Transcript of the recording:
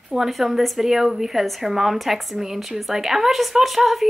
Want to film this video because her mom texted me and she was like, Emma just watched all of your